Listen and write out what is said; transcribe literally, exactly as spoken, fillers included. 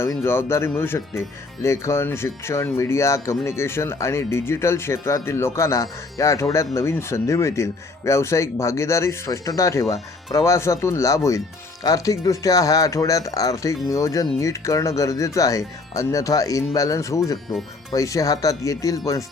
नवीन जबाबदारी मिळू शकते. लेखन, शिक्षण, मीडिया, कम्युनिकेशन आणि डिजिटल क्षेत्रातील लोकांना या आठवड्यात नवीन संधी मिळतील. व्यावसायिक भागीदारीत स्पष्टता ठेवा. प्रवासातून लाभ होईल. आर्थिकदृष्ट्या ह्या आठवड्यात आर्थिक नियोजन नीट करणं गरजेचं आहे, अन्यथा इनबॅलन्स होऊ शकतो. पैसे हातात येतील, पण.